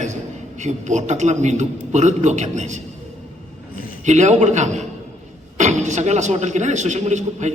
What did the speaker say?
हे बोटातला मेंदू परत डोक्यात न्यायचं, हे लय अवघड काम आहे. म्हणजे सगळ्याला असं वाटेल की नाही, सोशल मीडियाचे खूप फायदे.